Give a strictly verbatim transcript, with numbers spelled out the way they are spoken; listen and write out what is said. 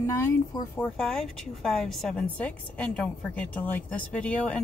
nine four four five, two five seven six, and don't forget to like this video and